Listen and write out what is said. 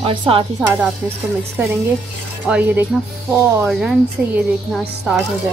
और साथ ही साथ आपने इसको मिक्स करेंगे और ये देखना फ़ौरन से ये देखना स्टार्ट हो जाएगा।